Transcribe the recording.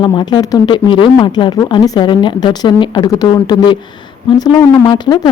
అలా మాట్లాడుతుంటే మీరేం మాట్లాడరు అని శరణ్య దర్శన్ని అడుగుతూ ఉంటుంది. మనసులో ఉన్న మాటలే.